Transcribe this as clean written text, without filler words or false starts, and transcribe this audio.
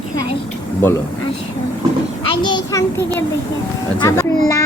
বলো। আসো, আগে এখান থেকে দেখে। আচ্ছা।